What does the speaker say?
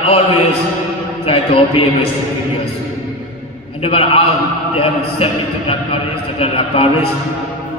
Always try to obey my superiors. I never ask them send me to that parish, to that parish.